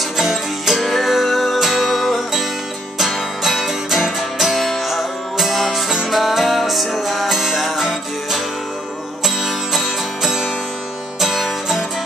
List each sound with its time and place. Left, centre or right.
0.2 s music: centre
3.4 s music: centre